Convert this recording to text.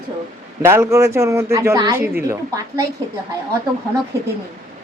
ডাল করেছে, ওর মধ্যে জল মিশিয়ে দিল। একটু পাতলাই খেতে হয়, অত ঘন খেতে নেই।